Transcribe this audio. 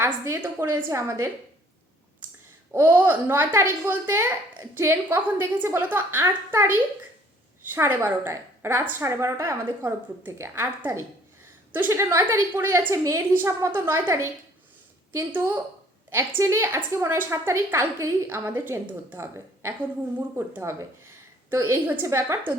বাস দিয়ে তো করেছে আমাদের। ও 9 তারিখ বলতে ট্রেন কখন দেখেছে বলো তো? 8 তারিখ 12:30টায়, রাত 12:30টায় আমাদের খড়গপুর থেকে 8 তারিখ। তো সেটা 9 তারিখ পড়ে যাচ্ছে, মেয়ের হিসাব মতো 9 তারিখ, কিন্তু অ্যাকচুয়ালি আজকে মনে হয় 7 তারিখ, কালকেই আমাদের ট্রেন ধরতে হবে, এখন হুড়মুড় করতে হবে। তো এই হচ্ছে ব্যাপার। তো।